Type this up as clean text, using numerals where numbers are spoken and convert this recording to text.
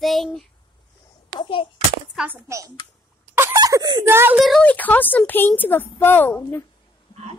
Thing. Okay, let's cause some pain. That literally caused some pain to the phone.